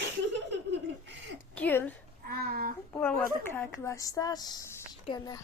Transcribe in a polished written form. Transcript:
Gül. Aa. Bulamadık arkadaşlar. Gene.